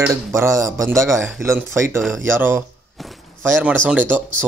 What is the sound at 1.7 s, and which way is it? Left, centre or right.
Speech, right.